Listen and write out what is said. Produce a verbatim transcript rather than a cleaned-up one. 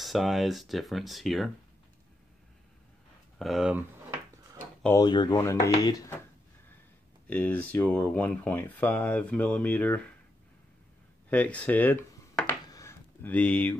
Size difference here. Um, all you're going to need is your one point five millimeter hex head. The